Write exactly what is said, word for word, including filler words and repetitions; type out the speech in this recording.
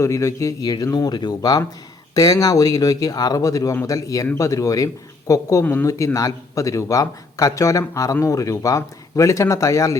ഒരു കിലോയ്ക്ക് എഴുന്നൂറ് രൂപ. തേങ്ങ ഒരു കിലോയ്ക്ക് അറുപത് രൂപ മുതൽ എൺപത് രൂപ വരെയും. കൊക്കോ മുന്നൂറ്റി നാൽപ്പത് രൂപ. കച്ചോലം അറുന്നൂറ് രൂപ. വെളിച്ചെണ്ണ തയ്യാർ.